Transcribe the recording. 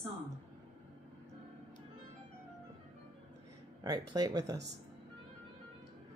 Song. All right, play it with us.